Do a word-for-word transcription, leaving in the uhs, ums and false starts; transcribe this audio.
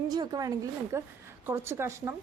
ഇഞ്ചിയൊക്കെ വേണമെങ്കിൽ നിങ്ങൾക്ക് കുറച്ച് കഷ്ണം.